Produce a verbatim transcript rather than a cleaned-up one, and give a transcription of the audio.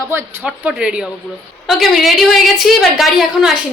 আর ঝটপট রেডি হবো পুরো। ওকে, আমি রেডি হয়ে গেছি, বাট গাড়ি এখনো আসেনি।